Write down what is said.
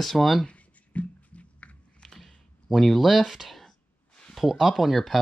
This one, when you lift, pull up on your pedal.